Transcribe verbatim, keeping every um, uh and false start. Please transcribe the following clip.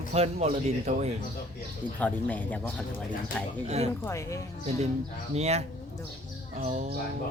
เพิ่นบ่หรือดินตัวเอง ดินพ่อดินแม่จะบ่หรือว่าดินไผ ดินข่อยเอง เป็นดินเมีย โดย โอ้